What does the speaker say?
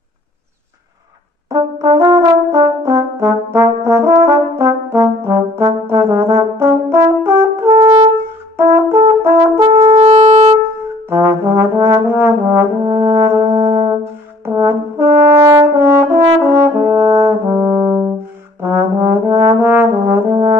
(no speech)